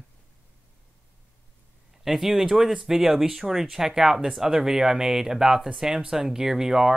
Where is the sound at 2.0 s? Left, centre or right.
Centre.